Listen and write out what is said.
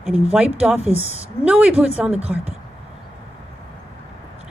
And he wiped off his snowy boots on the carpet.